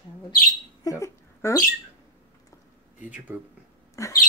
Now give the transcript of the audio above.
Yep. Huh? Eat your poop.